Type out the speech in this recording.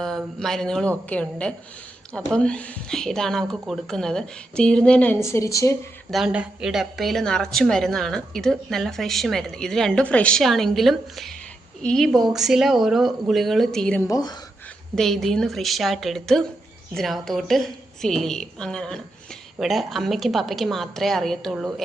മരുന്നുകളും ഒക്കെ ഉണ്ട്. അപ്പം ഇതാണ് അവൾക്ക് കൊടുക്കുന്നത്. തീരുന്നതിനനുസരിച്ച് ഇതാണ്ട് ഈ ഡപ്പയിൽ നിറച്ച് മരുന്നാണ്. ഇത് നല്ല ഫ്രഷ് മരുന്ന്. ഇത് രണ്ടും ഫ്രഷ് ആണെങ്കിലും ഈ ബോക്സിലെ ഓരോ ഗുളികകൾ തീരുമ്പോൾ ഇതിൽ നിന്ന് ഫ്രഷായിട്ടെടുത്ത് ഇതിനകത്തോട്ട് ഫില്ല് ചെയ്യും. അങ്ങനെയാണ്. ഇവിടെ അമ്മയ്ക്കും പപ്പയ്ക്കും മാത്രമേ അറിയത്തുള്ളൂ.